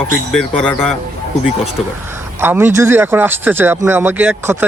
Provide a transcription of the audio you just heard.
Profit বের করাটা খুবই কষ্টকর। আমি যদি এখন আসতে চাই, আপনি আমাকে এক কথায়।